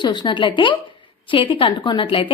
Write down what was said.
చూసినట్లయితే చేతికి అంటుకున్నట్లయితే.